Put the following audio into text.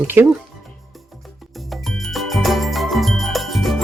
You.